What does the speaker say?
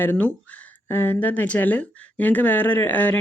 എന്താണെന്ന് വെച്ചാൽ ഞങ്ങൾക്ക് വേറൊരു.